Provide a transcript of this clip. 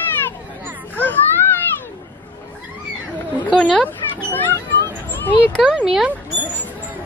You going up? Where are you going, ma'am?